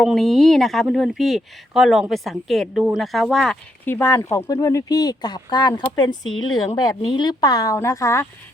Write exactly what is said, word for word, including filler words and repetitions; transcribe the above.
รงนี้นะคะเพื่อนๆพี่ก็ลองไปสังเกตดูนะคะว่าที่บ้านของเพื่อนๆพี่ๆกาบก้านเขาเป็นสีเหลืองแบบนี้หรือเปล่านะคะ